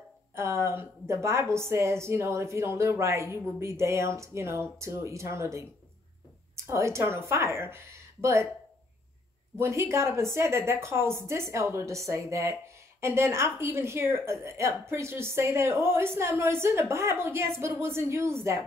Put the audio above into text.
The Bible says, you know, if you don't live right, you will be damned, you know, to eternity, or eternal fire. But when he got up and said that, that caused this elder to say that. And then I even hear preachers say that, oh, it's not, no, it's in the Bible. Yes, but it wasn't used that